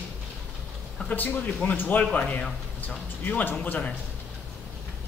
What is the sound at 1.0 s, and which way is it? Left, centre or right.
Speech, left.